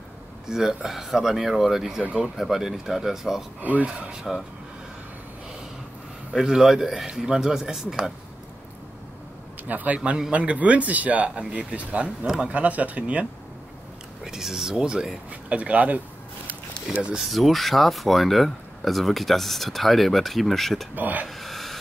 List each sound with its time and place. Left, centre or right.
0.5 s speech: centre
3.7 s a man's voice: right
4.1 s speech: centre
6.3 s speech: centre
9.7 s a man's voice: right
14.2 s speech: centre
15.5 s speech: right
17.2 s speech: centre
20.9 s a man's voice: right
21.3 s a sound: centre